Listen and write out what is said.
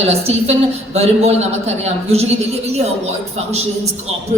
Stephen വരുമ്പോൾ നമുക്കറിയാം, usually വലിയ വലിയ award functions, corporate.